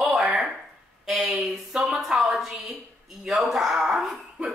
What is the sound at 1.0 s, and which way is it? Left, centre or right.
Speech, centre.